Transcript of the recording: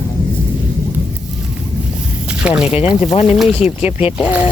ช่วงนี้ก็ยังสิบ่ทันได้มีคลิปเก็บเห็ดเด้